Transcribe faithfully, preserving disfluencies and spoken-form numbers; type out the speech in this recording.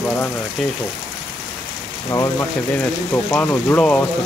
باران راکې شو. اول مخکې دې نه طوفان و، دوړه وه، اوس.